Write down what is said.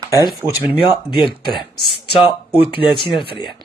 1800 ديال الدرهم، 36,000 ريال.